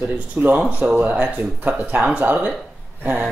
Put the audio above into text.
But it was too long, so I had to cut the towns out of it.